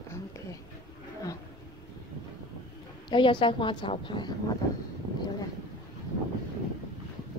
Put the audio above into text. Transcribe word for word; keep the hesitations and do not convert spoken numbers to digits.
OK，啊，要要在花草拍，花的漂亮。